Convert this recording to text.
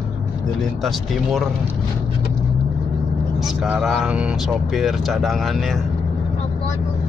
Di lintas timur. Sekarang sopir cadangannya.